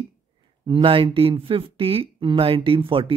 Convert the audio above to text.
1950, 1940।